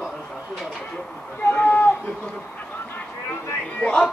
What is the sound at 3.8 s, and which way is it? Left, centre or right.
Speech, centre.